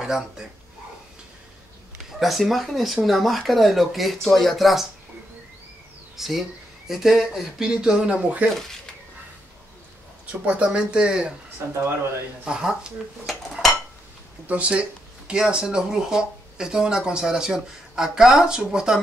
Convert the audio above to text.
Adelante. Las imágenes son una máscara de lo que esto hay atrás. ¿Sí? Este espíritu es de una mujer. Supuestamente Santa Bárbara viene así. Ajá. Entonces, ¿qué hacen los brujos? Esto es una consagración. Acá, supuestamente.